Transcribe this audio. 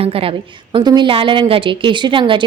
करावे. मग तुम्ही लाल रंगाचे, केशरी रंगाचे.